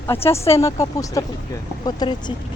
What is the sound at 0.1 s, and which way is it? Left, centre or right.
Speech, centre.